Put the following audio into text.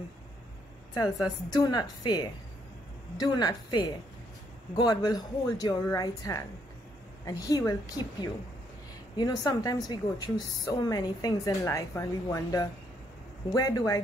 Tells us, do not fear. Do not fear. God will hold your right hand and he will keep you. You know, sometimes we go through so many things in life and we wonder, where do I